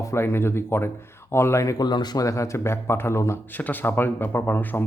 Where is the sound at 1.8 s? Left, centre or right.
Left.